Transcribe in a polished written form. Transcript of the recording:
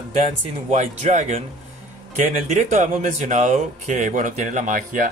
Dancing White Dragon, que en el directo habíamos mencionado que, bueno, tiene la magia.